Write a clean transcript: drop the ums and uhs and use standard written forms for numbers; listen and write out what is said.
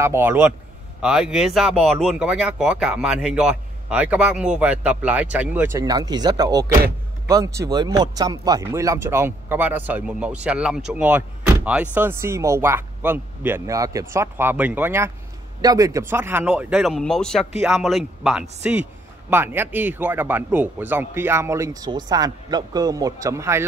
Bò luôn. Đấy, ghế da bò luôn các bác nhá, có cả màn hình rồi. Đấy, các bác mua về tập lái tránh mưa tránh nắng thì rất là ok. Vâng, chỉ với 175 triệu đồng các bác đã sở hữu một mẫu xe 5 chỗ ngồi. Đấy, sơn xi màu bạc. Vâng, biển kiểm soát Hòa Bình các bác nhá. Đeo biển kiểm soát Hà Nội. Đây là một mẫu xe Kia Morning bản C, bản SI, gọi là bản đủ của dòng Kia Morning số sàn, động cơ 1.25.